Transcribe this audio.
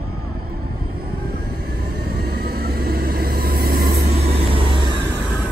(no speech)